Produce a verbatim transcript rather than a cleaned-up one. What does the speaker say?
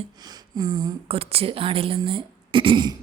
കുറച്ച് ആടെല്ലാം ഒന്ന്.